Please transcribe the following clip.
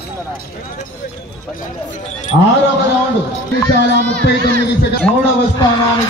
ఆరవ రౌండ్ నిమిషాల 39 సెకండ్ మూడవ స్థానానికి.